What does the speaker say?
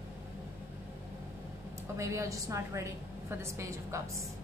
Or maybe you're just not ready for this Page of Cups.